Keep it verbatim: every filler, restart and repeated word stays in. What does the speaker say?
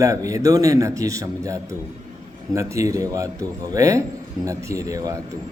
વેદોને નથી સમજાતું, નથી રહેવાતું હવે નથી રહેવાતું.